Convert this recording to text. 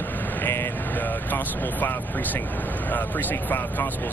And Constable 5 Precinct 5 Constable.